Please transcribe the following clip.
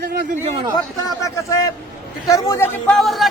फक्त आता कसं आहे, ती टरबूजाची पावर.